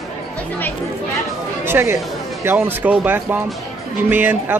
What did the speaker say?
Check it. Y'all want a skull bath bomb? You men out